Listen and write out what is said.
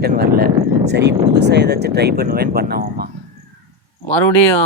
Return வரல. சரி, புதுசாக ஏதாச்சும் ட்ரை பண்ணுவேன்னு பண்ணேன் மாமா. மறுபடியும்.